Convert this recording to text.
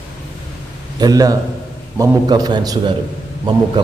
എല്ലാ മമ്മൂക്ക ഫാൻസുകാരും മമ്മൂക്ക.